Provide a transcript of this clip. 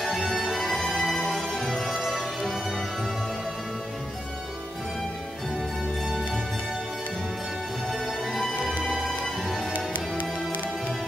(no speech)